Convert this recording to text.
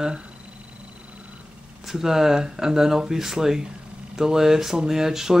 to there, and then obviously the lace on the edge. So